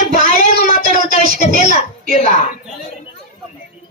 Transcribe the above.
ಬಾಳೇನು ಮಾತಾಡುವಂತ ಅವಶ್ಯಕತೆ ಇಲ್ಲ. ಇಲ್ಲ.